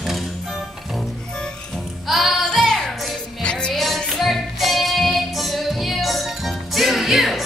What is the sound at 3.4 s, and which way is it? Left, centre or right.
Music, centre.